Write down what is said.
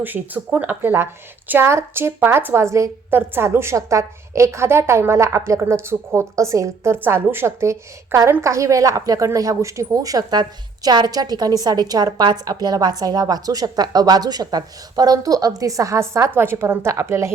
दिवशी चुकून आपल्याला 4चे 5 वाजले तर चालू शकतात. एखाद्या टायमाला आपल्याकडनं चूक होत असेल तर चालू शकते, कारण काही वेळेला आपल्याकडनं ह्या गोष्टी होऊ शकतात. 4च्या ठिकाणी 4:30, 5 आपल्याला वाचायला वाजू शकतात, परंतु अगदी 6-7 वाजेपर्यंत आपल्याला हे.